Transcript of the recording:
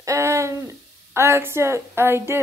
And I did.